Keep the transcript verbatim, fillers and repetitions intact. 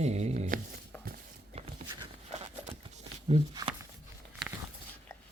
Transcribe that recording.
응.